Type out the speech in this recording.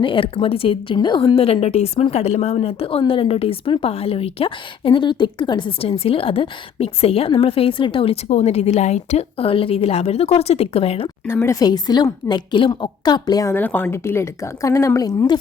ഇറക്കുമതി ചെയ്തിട്ടുണ്ട്. 1-2 teaspoon കടലമാവിനകത്ത് 1-2 teaspoon പാലൊഴിക്കുക. എന്നിട്ടൊരു തിക്ക് കൺസിസ്റ്റൻസിയിൽ അത് മിക്സ് ചെയ്യുക. നമ്മൾ ഫേസിലിട്ട് ഒലിച്ച് പോകുന്ന രീതിയിലായിട്ട് ഉള്ള രീതിയിലാവരുത്, കുറച്ച് തിക്ക് വേണം. നമ്മുടെ ഫേസിലും നെക്കിലും ഒക്കെ അപ്ലൈ ആവുന്ന ക്വാണ്ടിറ്റിയിൽ എടുക്കുക. കാരണം നമ്മൾ എന്ത്